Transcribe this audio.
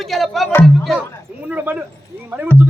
கேளப்பா, மன்னிப்பு கேளு. உன்னோட மனு நீங்க மனைவி.